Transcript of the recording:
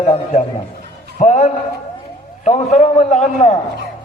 आमचे अण्णा. पण संसारामधला अण्णा.